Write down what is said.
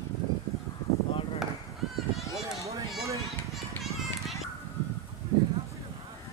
Ball ready. Bowling, bowling, bowling.